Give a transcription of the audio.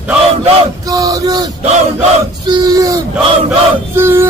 Down down. Congress down down. CM down down. CM.